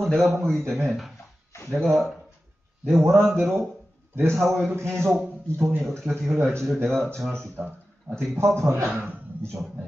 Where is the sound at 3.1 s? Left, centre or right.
Centre.